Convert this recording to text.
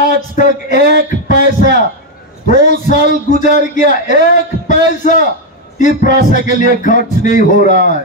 आज तक एक पैसा, 2 साल गुजर गया, एक पैसा तिपरासा के लिए खर्च नहीं हो रहा है।